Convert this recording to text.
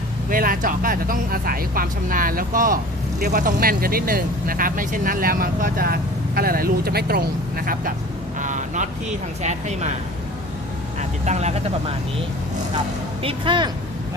เวลาเจาะก็อาจจะต้องอาศัยความชำนาญแล้วก็เรียกว่าต้องแม่นกันนิดนึงนะครับ ไม่เช่นนั้นแล้วมันก็จะอะไรหลายๆรูจะไม่ตรงนะครับกับ น็อตที่ทางแชทให้มา ติดตั้งแล้วก็จะประมาณนี้ครับปี๊บข้าง